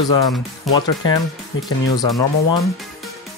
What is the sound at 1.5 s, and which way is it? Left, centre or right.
Speech, left.